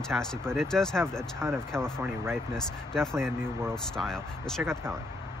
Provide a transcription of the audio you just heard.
Fantastic, but it does have a ton of California ripeness, definitely a New World style. Let's check out the palate.